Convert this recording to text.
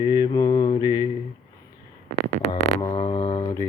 মোরে। আমার।